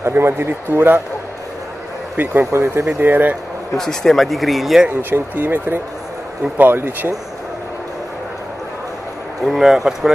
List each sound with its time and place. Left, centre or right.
0.1 s speech: right
2.1 s speech: right
3.0 s speech: right
3.7 s speech: centre
5.1 s speech: right
9.4 s speech: centre